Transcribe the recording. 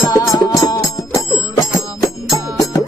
না।